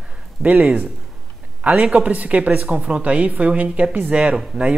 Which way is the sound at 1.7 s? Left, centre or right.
Right.